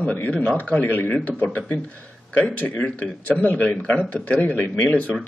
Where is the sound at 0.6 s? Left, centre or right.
Left.